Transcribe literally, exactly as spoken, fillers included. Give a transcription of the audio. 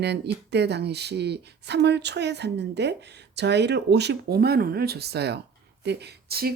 이때 당시 삼월 초에 샀는데 저 아이를 오십오만 원을 줬어요. 근데 지금